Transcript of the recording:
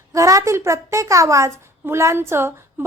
घरातील प्रत्येक आवाज, मुलांचं.